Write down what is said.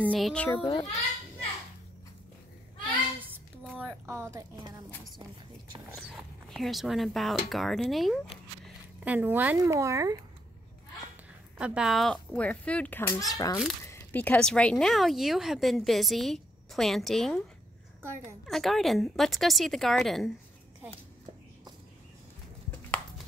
Nature book. And explore all the animals and creatures. Here's one about gardening, and one more about where food comes from, because right now you have been busy planting a garden. Let's go see the garden. Okay.